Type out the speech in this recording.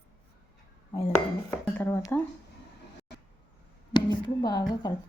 మైదా పిండి తర్వాత నేను ఇప్పుడు బాగా కలుపు.